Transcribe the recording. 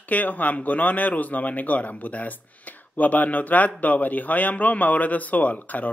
همگنان روزنامه نگارم بوده است و به ندرت داوری هایم را مورد سوال قرار.